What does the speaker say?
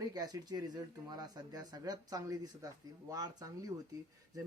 ॲसिडचे result तुम्हाला सध्या सगळ्यात चांगले दिसत असतील. वाढ चांगली होती.